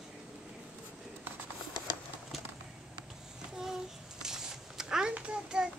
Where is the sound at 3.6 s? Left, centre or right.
Centre.